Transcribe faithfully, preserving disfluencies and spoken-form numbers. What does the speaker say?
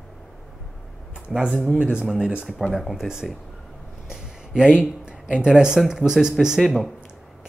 Das inúmeras maneiras que podem acontecer. E aí, é interessante que vocês percebam.